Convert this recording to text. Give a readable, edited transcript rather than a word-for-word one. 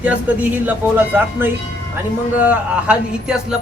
इतिहास कधीही लपवला जात नाही आणि मग हा इतिहास.